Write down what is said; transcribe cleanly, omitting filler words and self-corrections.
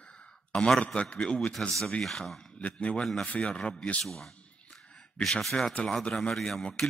أمرتك بقوة هالذبيحة اللي تناولنا فيها الرب يسوع بشفاعة العذراء مريم وكل.